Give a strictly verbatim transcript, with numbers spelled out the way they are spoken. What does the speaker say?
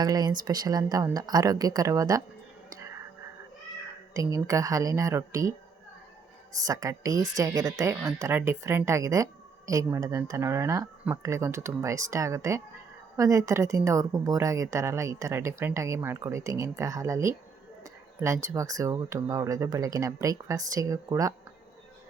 ಆಗಲೇ ಏನು ಸ್ಪೆಷಲ್ ಅಂತ ಒಂದು ಆರೋಗ್ಯಕರವಾದ ತೆಂಗಿನಕಾಯಿ ಹಾಲಿನ ರೊಟ್ಟಿ ಸಖತ್ ಟೇಸ್ಟಿಯಾಗಿರುತ್ತೆ, ಒಂಥರ ಡಿಫ್ರೆಂಟ್ ಆಗಿದೆ. ಹೇಗೆ ಮಾಡೋದಂತ ನೋಡೋಣ. ಮಕ್ಕಳಿಗಂತೂ ತುಂಬ ಇಷ್ಟ ಆಗುತ್ತೆ. ಒಂದೇ ಥರ ತಿಂದು ಅವ್ರಿಗೂ ಬೋರ್ ಆಗಿರ್ತಾರಲ್ಲ, ಈ ಥರ ಡಿಫ್ರೆಂಟಾಗಿ ಮಾಡಿಕೊಡಿ ತೆಂಗಿನಕಾಯಿ ಹಾಲಲ್ಲಿ. ಲಂಚ್ ಬಾಕ್ಸಿಗೂ ತುಂಬ ಒಳ್ಳೆಯದು, ಬೆಳಗಿನ ಬ್ರೇಕ್ಫಾಸ್ಟಿಗೂ ಕೂಡ.